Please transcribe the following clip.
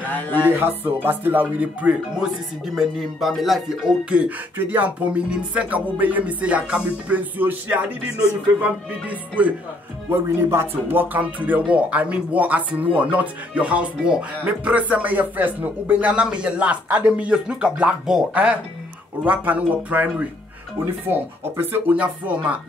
We dey hustle, but still we dey pray. Moses in the manim, but my life is okay. Twedi ampo mi nim sɛ nka wobɛyɛ mi sɛ yɛaka me pɛ nsuo hyia. I didn't know you favor me this way. Where we need battle, welcome to the war. I mean war as in war, not your house war. Me pere sɛ mɛyɛ first no, wobɛnya na meyɛ last. Ade meyɛ snooker black ball, eh? Rapper no wɔ primary, oni form, ɔpɛ sɛ onya form a.